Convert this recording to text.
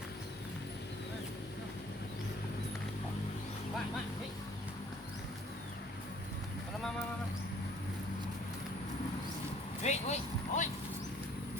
มา มา เฮ้ย มา มา มา มา เฮ้ย เฮ้ย โอ้ย